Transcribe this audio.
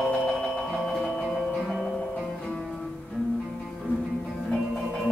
(no speech)